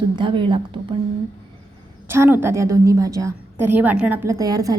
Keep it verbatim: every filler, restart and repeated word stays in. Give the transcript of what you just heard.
सुद्धा वेळ लागतो, पण छान होतात या दोन्ही भाज्या. तर हे वाटण आपलं तयार झालं.